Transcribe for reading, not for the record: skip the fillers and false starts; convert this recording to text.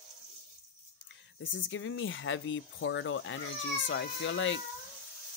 This is giving me heavy portal energy. So I feel like